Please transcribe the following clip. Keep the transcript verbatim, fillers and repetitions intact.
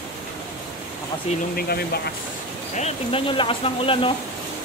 Nakasilong din kami bakas. Eh, tignan nyo lakas ng ulan, no?